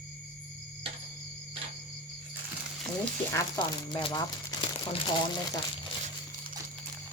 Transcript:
อันนี้สิอัดต๋อนแบบว่าฮ้อนๆ เลยจ้ะ